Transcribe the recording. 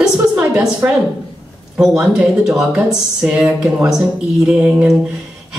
This was my best friend. Well, one day the dog got sick and wasn't eating and